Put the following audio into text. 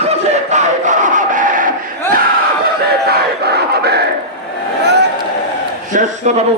খুশি তাই করা হবে, যা খুশি তাই করা হবে। শেষ কথা।